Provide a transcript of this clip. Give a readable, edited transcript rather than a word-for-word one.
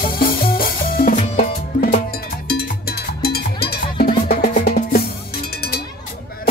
(no speech)